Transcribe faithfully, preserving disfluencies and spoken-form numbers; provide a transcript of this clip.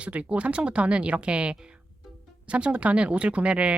수도 있고 삼 층부터는 이렇게 삼 층부터는 옷을 구매를.